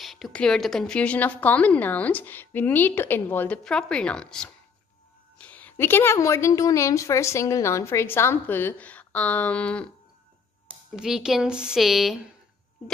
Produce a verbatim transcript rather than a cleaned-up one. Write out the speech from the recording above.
To clear the confusion of common nouns, we need to involve the proper nouns. We can have more than two names for a single noun. For example, um, we can say.